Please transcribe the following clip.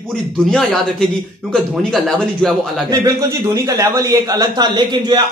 पूरी दुनिया याद रखेगी, क्योंकि धोनी का लेवल ही जो है वो अलग है। नहीं बिल्कुल जी, धोनी का लेवल ही एक अलग था, लेकिन जो है।